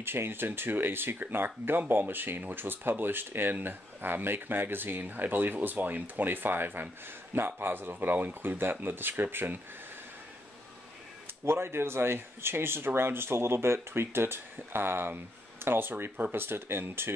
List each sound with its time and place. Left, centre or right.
0.0 s speech: right
11.4 s speech: right